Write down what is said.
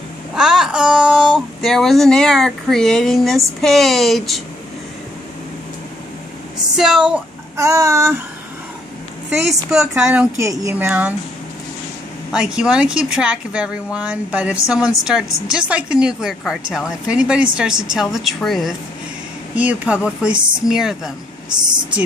Uh-oh, there was an error creating this page. So, Facebook, I don't get you, man. Like, you want to keep track of everyone, but if someone starts, just like the nuclear cartel, if anybody starts to tell the truth, you publicly smear them. Stupid.